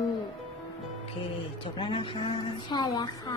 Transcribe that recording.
โอเค จบแล้วนะคะ ใช่แล้วค่ะ